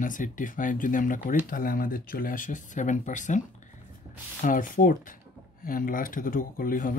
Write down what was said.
85 যদি আমরা করি, তাহলে আমাদের চলে আসে 7%। আর fourth and last এতটুকু করলেই হবে।